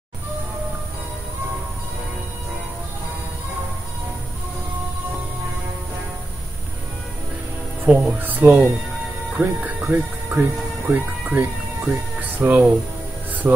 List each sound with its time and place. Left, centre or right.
7.8 s speech: centre